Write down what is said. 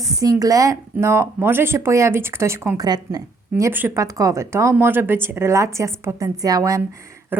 Single, no może się pojawić ktoś konkretny, nieprzypadkowy. To może być relacja z potencjałem.